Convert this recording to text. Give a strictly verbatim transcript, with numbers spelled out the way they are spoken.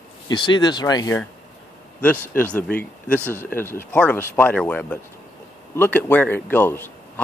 You see this right here? This is the big, this is, is, is part of a spider web, but look at where it goes.